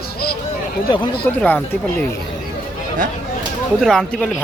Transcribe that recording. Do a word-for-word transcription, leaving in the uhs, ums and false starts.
কদু এখন তো কদু রাঁধতে পারলে। হ্যাঁ, কদু রাঁধতে পারলে।